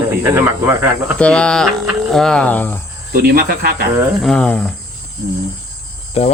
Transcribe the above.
นั่นมักมากคักเนาะ แต่ว่า ตัวนี้มาคักๆอ่ะ เออ แต่